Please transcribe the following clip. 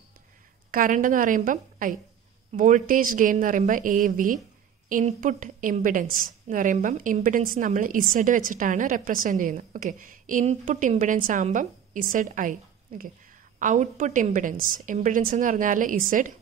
Current എന്ന് പറയുമ്പം I, voltage gain എന്ന് പറയുമ്പോൾ AV, input impedance എന്ന് പറയുമ്പം ഇമ്പിഡൻസ് നമ്മൾ ഇസഡ് വെച്ചിട്ടാണ് റെപ്രസെൻറ്റ് ചെയ്യുന്നത്. Okay, input impedance ആകുമ്പം ZI. Okay, output impedance എന്ന് പറഞ്ഞാൽ ഇസഡ്.